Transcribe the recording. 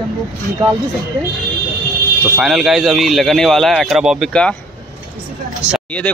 हम लोग निकाल भी सकते हैं। तो फाइनल गाइज अभी लगने वाला है अक्रापोविक का। ये देखो।